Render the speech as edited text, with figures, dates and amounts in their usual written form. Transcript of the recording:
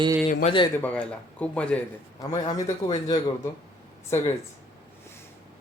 आणि मजा येते बघायला, खूप मजा येते. आम्ही तर खूप एन्जॉय करतो सगळेच.